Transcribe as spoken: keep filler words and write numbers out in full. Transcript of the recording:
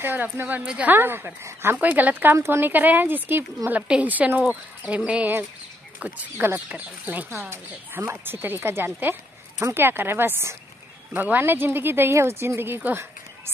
और अपने मन में जो आता है वो करते हैं। हम कोई गलत काम तो नहीं कर रहे हैं जिसकी मतलब टेंशन हो, अरे मैं कुछ गलत कर रहा हूँ, नहीं। हाँ, हम अच्छी तरीका जानते हैं हम क्या कर रहे हैं। बस भगवान ने जिंदगी दी है, उस जिंदगी को।